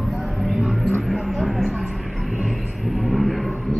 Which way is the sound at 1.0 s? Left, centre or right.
Centre.